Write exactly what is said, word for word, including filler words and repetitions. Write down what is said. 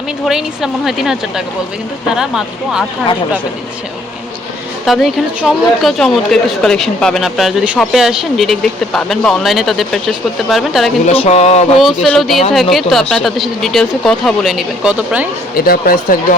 আমি ধরেই নিছিলাম মনে হয় তিন হাজার টাকা বলবে, কিন্তু তারা মাত্র আঠারোশো টাকা দিচ্ছে। ওকে, তাদের এখানে চমৎকার চমৎকার কিছু কালেকশন পাবেন আপনারা। যদি শপে আসেন ডিরেক্ট দেখতে পাবেন বা অনলাইনে তাদের পারচেস করতে পারবেন। তারা কিন্তু সব হোলসেলও দিয়ে থাকে, তো আপনারা তাদের সাথে ডিটেলসে কথা বলে নেবেন। কত প্রাইস? এটা প্রাইস থাকবে।